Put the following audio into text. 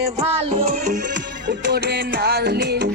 ভালো, উপরে লাল নীল।